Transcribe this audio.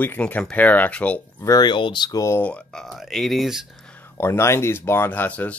We can compare actual very old school 80s or 90s Bondhuses